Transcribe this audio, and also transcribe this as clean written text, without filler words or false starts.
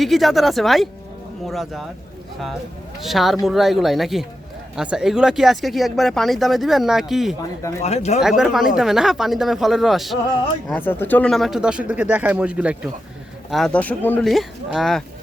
কি কি জাতের আছে ভাই? মোরা জাত, সার। সার, মুর্রা এগুলাই নাকি? আচ্ছা, এগুলা কি আজকে কি একবারে পানির দামে দিবেন না কি? পানির দামে। একবারে পানির দামে না, পানির দামে ফলের রস। আচ্ছা, তো চলুন আমি একটু দর্শকদেরকে দেখাই মহিষগুলো একটু। দর্শক মণ্ডলী,